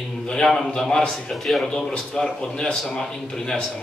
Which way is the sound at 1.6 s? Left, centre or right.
Centre.